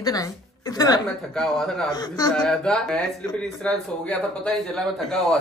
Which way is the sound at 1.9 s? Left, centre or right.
Centre.